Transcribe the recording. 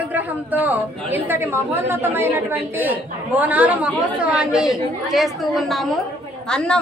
అనుగ్రహంతో ఇంతటి మహోన్నతమైనటువంటి బోనాల మహోత్సవాన్ని చేస్తూ ఉన్నాము. అన్న.